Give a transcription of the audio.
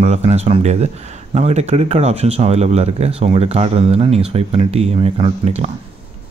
நம்மளால் ஃபைனான்ஸ் பண்ண முடியாது. நம்மகிட்ட கிரெடிட் கார்டு ஆப்ஷன்ஸும் அவைலபிளாக இருக்குது. ஸோ உங்கள்கிட்ட கார்டு இருந்ததுன்னா நீங்கள் ஸ்வைப் பண்ணிவிட்டு இஎம்ஐ கன்வெர்ட் பண்ணிக்கலாம்.